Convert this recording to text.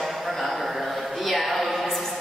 Remember, like, Yeah. Oh, this was